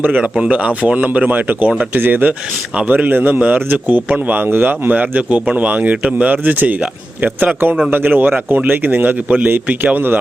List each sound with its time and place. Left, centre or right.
0.0 s speech: right